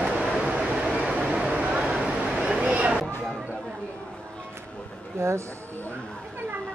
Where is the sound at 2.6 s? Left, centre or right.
Right.